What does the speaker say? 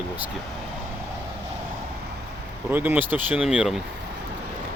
Вольвовські. Пройдемось товщиноміром.